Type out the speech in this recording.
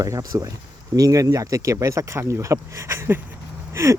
วยครับสวย มีเงินอยากจะเก็บไว้สักคันอยู่ครับ